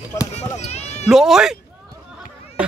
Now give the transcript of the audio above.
Looy!